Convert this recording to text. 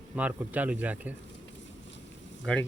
મારકૂટ ચાલુ જ રાખે ઘડી.